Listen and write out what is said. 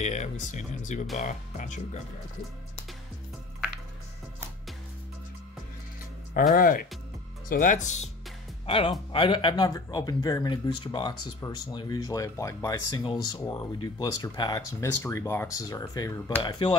Yeah, we've seen him. Zubaba, Bancho Gagaku. All right. So that's, I don't know. I've not opened very many booster boxes personally. We usually like buy singles or we do blister packs. Mystery boxes are our favorite, but I feel